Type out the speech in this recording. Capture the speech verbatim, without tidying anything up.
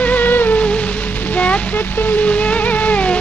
Racket लिए।